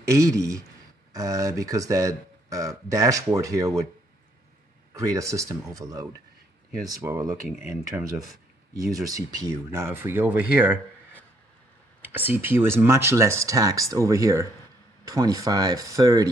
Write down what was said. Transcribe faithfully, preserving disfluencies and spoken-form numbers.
eighty, uh, because that uh, dashboard here would create a system overload. Here's what we're looking in terms of user C P U. Now, if we go over here, C P U is much less taxed over here, twenty-five, thirty.